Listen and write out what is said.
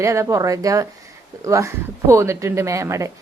അതാ പുറകെ പോന്നിട്ടുണ്ട് മേമടെ.